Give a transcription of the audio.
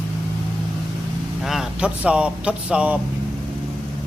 ทดสอบทดสอบ